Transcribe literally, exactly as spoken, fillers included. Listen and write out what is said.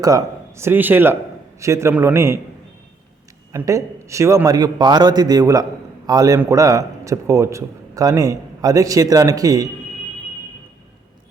యొక్క శ్రీశైల క్షేత్రంలోని అంటే శివ మరియు పార్వతీ దేవుల ఆలయం కూడా చెప్పుకోవచ్చు. కానీ అదే క్షేత్రానికి.